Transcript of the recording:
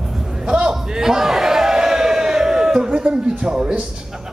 Hello! The rhythm guitarist.